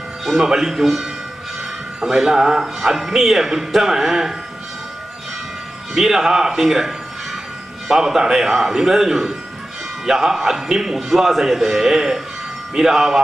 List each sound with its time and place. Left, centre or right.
0.2 s speech: centre
5.9 s speech: centre
7.9 s speech: centre